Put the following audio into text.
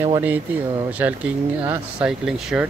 180, oh, cycling shirt.